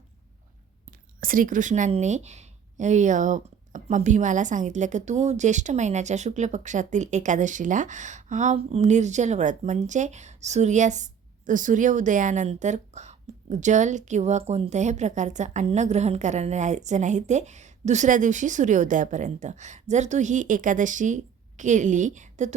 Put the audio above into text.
श्रीकृष्णांनी भीमाला सांगितलं की तू ज्येष्ठ महिन्याच्या शुक्ल पक्षातील एकादशीला हा निर्जल व्रत म्हणजे सूर्योदयानंतर जल किंवा कोणत्याही प्रकारचं अन्न ग्रहण करायचं नाही ते दुसऱ्या दिवशी सूर्योदयापर्यंत. जर तू ही एकादशी केली तर.